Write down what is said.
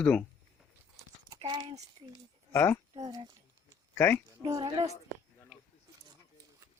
तू? काय नसते. हा? ढोराकडे. काय? ढोराकडे असते.